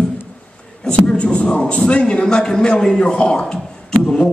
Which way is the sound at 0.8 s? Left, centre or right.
Left.